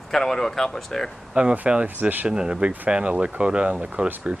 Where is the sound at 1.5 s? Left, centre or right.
Right.